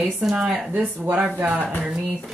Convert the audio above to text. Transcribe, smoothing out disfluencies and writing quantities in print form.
Masonite. This, what I've got underneath